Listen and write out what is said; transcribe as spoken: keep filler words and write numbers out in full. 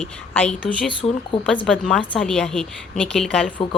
आई, तुझी सून खूपच बदमाश झाली आहे. निखिल गाल फुगवून.